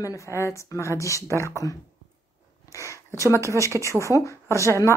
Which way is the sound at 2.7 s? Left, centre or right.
Left.